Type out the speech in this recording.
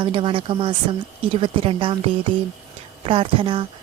വണക്കമാസം 22-ാം തീയതി. പ്രാർത്ഥന.